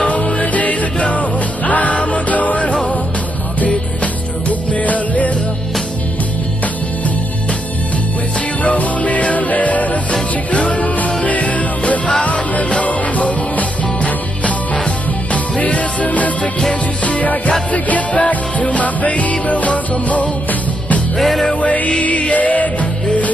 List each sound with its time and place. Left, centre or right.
0.4 s music: left
3.6 s music: left
8.6 s music: left
10.5 s music: left
21.2 s music: centre
21.5 s music: left